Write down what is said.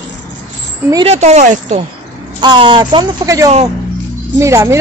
Mire todo esto. Ah, ¿cuándo fue que yo? Mira, mira.